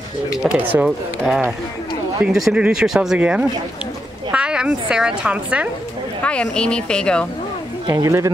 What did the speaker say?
Okay, so you can just introduce yourselves again. Hi, I'm Sarah Thompson. Hi, I'm Amy Fago. And you live in